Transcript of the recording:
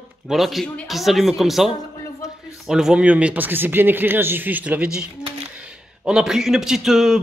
Voilà, qui s'allume comme ça. On le voit plus. On le voit mieux, mais parce que c'est bien éclairé à Gifi, je te l'avais dit. On a pris une petite.